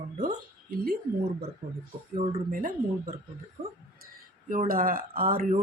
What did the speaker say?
ಇಲ್ಲಿ 3 ಬರ್ಕೋಬೇಕು. 7ರ ಮೇಲೆ 3 ಬರ್ಕೋಬೇಕು. 7 6 7.